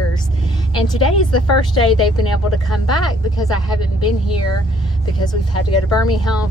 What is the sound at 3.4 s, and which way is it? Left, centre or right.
Speech, centre.